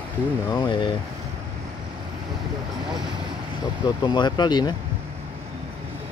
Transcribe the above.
Tu não, é. Shopping do Automóvel é pra ali, né?